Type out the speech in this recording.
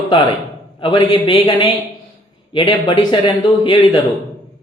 ಅವರಿಗೆ ಬೇಗನೆ ಎಡೆಬಡಿಸರೆಂದು ಹೇಳಿದರು.